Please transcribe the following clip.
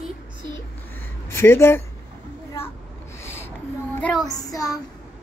Sì. Fede? Rosso.